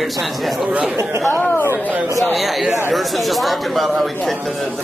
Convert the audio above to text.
Times is the brother. Oh, So yeah. Yours was just talking about how he kicked the